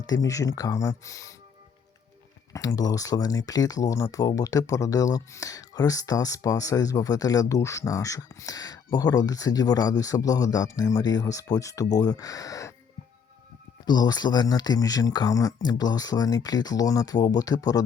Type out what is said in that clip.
Ти між жінками, благословений плід лона Твого, бо Ти породила Христа, Спаса і Збавителя душ наших. Богородице Діво, радуйся, благодатної Марії, Господь з тобою. Благословенна ти між жінками, і благословений плід лона Твого, бо Ти породила.